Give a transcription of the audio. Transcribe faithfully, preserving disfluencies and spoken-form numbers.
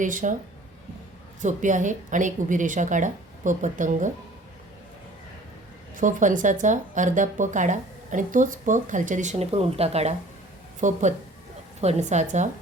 रेषा सोपी आहे आणि एक उभी रेषा काढा. प पतंग. फ फणसाचा अर्धा प काढा आणि तोच प खालच्या दिशेने पण उलटा काढा. फ फ फणसाचा.